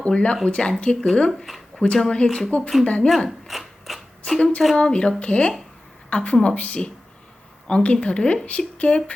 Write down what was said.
올라오지 않게끔 고정을 해주고 푼다면 지금처럼 이렇게 아픔 없이 엉킨 털을 쉽게